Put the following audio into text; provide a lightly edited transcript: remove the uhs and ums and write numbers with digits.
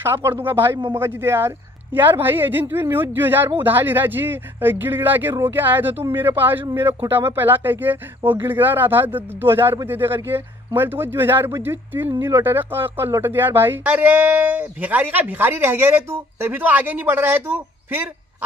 साफ कर दूंगा भाई, मगा जी दे यार। यार भाई, एक दिन तुम मैं 2000 रुपये उधार ले रहा छी, गिड़गिड़ा के रो के आया था तुम मेरे पास, मेरे खुटा में पहला कह के वो गिड़गिड़ा रहा था, 2000 रुपये दे दे करके। मैं तुमको 2000 रुपये दी, तुम नहीं लौटा रे, कल लौटा दे यार भाई। अरे भिखारी का भिखारी रह गया रे तू, तभी तो आगे नहीं बढ़ रहा है तू। फिर।